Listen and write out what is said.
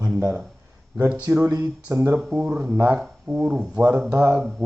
Bhandara, Gadchiroli, Chandrapur, Nagpur, Wardha.